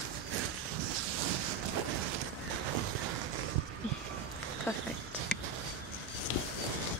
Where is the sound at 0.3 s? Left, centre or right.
Right.